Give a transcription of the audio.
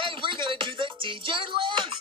We're gonna do the DJ Lance.